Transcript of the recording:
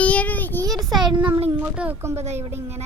ഈ ഒരു സൈഡിൽ നമ്മൾ ഇങ്ങോട്ട് നോക്കുമ്പോൾ ദാ ഇവിടെ ഇങ്ങനെ.